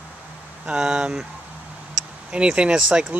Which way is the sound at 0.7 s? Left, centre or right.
Centre.